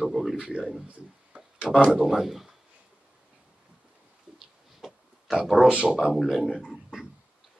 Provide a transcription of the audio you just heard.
Τοκογλυφία είναι αυτή. Θα πάμε το Μάιο. Τα πρόσωπα μου λένε.